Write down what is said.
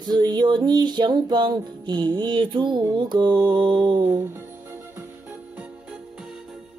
只有你相伴已足够。